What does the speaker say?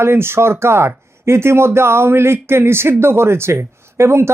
সরকার ইতিমধ্যে আওয়ামী লীগকে নিষিদ্ধ করেছে এবং।